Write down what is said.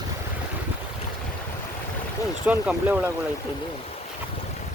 ಇಷ್ಟೊಂದು ಕಂಬಳಿ ಹುಳಗಳೈತೆ ಇಲ್ಲಿ.